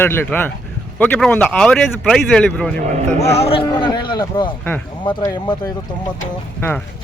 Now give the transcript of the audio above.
2 ಲೀಟ್ರಾ? Okay bro, ಒಂದು average price ಹೇಳಿ bro ನೀವು ಅಂತಂದ್ರೆ. ಅವರೇಜ್ ನಾನು ಹೇಳಲ್ಲ ಬ್ರೋ. ನಮ್ಮ ಹತ್ರ 85, 90.